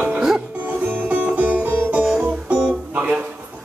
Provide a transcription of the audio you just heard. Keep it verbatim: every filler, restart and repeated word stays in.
Not yet.